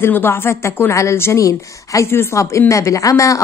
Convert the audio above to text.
المضاعفات تكون على الجنين، حيث يصاب إما بالعمى.